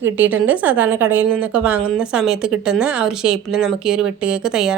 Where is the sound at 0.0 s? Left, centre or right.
Centre.